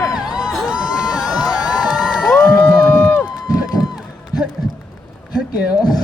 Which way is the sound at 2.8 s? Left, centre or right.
Centre.